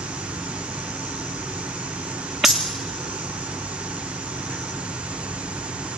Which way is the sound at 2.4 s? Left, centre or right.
Centre.